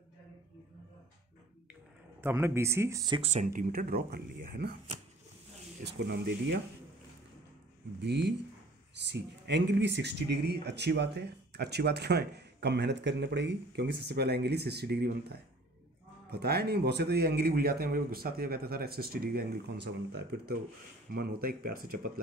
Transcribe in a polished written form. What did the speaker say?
तो हमने BC 6 centimetre draw कर लिया है ना, इसको नाम दे दिया BC। Angle भी 60 डिग्री, अच्छी बात है। अच्छी बात क्यों है, कम मेहनत करनी पड़ेगी, क्योंकि सबसे पहला एंगल ही 60 डिग्री बनता है। पता है नहीं, बहुत से तो ये एंगल ही भूल जाते हैं, मुझे गुस्सा आती है, कहते हैं sir 60 degree angle कौन सा बनता है, फिर तो मन होता है एक प्यार से चपत।